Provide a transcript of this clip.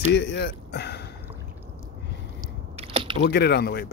See it yet? We'll get it on the way back.